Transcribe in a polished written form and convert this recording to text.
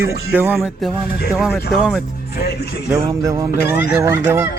Devam et, devam et, devam et, devam et. Devam, devam, devam, devam, devam.